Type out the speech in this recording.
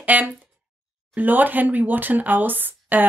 Lord Henry Wotton aus.